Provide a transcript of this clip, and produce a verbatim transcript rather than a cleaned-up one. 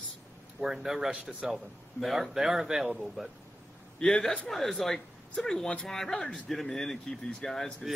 We're in no rush to sell them. They No. are they are available, but Yeah, that's one of those, like, somebody wants one, I'd rather just get them in and keep these guys. 'Cause